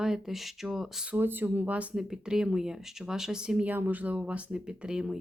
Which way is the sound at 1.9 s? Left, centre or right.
Centre.